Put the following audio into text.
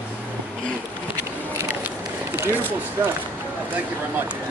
It's beautiful stuff. Thank you very much.